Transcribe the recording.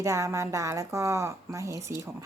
ดามารดาและก็มเหสีของ